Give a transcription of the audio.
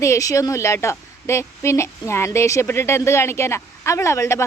ദേഷ്യമൊന്നുമില്ല കേട്ടോ. ദേ പിന്നെ ഞാൻ ദേഷ്യപ്പെട്ടിട്ട് എന്ത് കാണിക്കാനാ? അവൾ അവളുടെ.